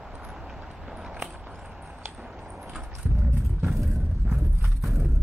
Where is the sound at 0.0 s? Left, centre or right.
Centre.